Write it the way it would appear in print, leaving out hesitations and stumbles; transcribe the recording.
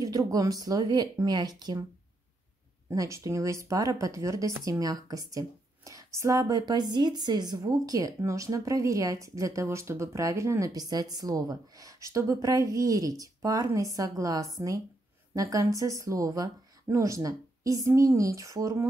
И в другом слове мягким. Значит, у него есть пара по твердости и мягкости. В слабой позиции звуки нужно проверять для того, чтобы правильно написать слово. Чтобы проверить парный согласный на конце слова, нужно изменить форму.